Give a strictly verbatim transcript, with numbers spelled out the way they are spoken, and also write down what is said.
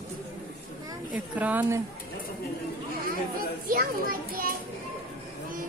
Экраны.